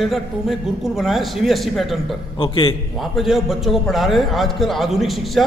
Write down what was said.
2 में गुरुकुल बनाया CBSE pattern पर। ओके। वहाँ पे जो है बच्चों को पढ़ा रहे हैं। आजकल आधुनिक शिक्षा।